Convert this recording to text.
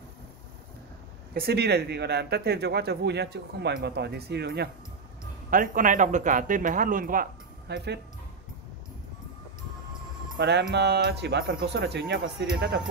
Cái CD này thì gọi là test thêm cho các bác cho vui nhá, chứ không phải vào tỏi gì CD đâu nhá. Đấy, con này đọc được cả tên bài hát luôn các bạn, hay phết. Và em chỉ bán phần công suất là chính nha, còn CD test là.